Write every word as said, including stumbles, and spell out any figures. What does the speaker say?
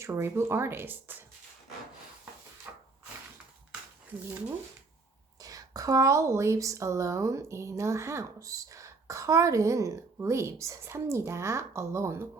Terrible artist. Carl lives alone in a house. Carl은 lives, 삽니다. Alone.